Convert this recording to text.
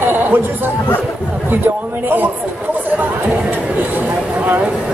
What'd you say? You don't want me to answer.